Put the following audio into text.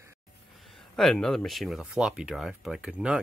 I had another machine with a floppy drive, but I could not